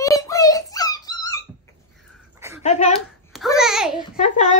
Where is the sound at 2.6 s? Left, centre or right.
Centre.